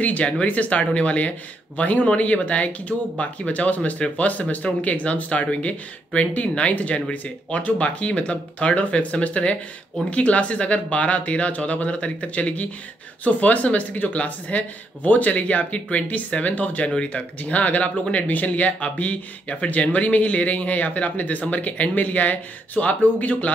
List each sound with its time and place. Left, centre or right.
0.0 s speech: left